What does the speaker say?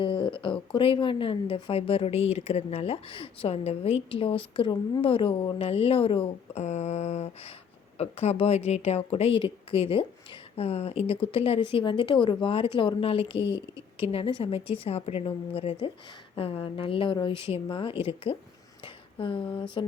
குறைவான அந்த ஃபைபரோடய இருக்கிறதுனால ஸோ அந்த வெயிட் லாஸ்க்கு ரொம்ப ஒரு நல்ல ஒரு கார்போஹைட்ரேட்டாக கூட இருக்குது இது. இந்த குத்தல் அரிசி வந்துட்டு ஒரு வாரத்தில் ஒரு நாளைக்கு கிண்ணான சமைச்சு சாப்பிடணுங்கிறது நல்ல ஒரு விஷயமா இருக்குது. ஸோ.